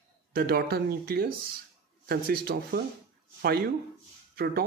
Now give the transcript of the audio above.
The daughter nucleus consists of 5 protons.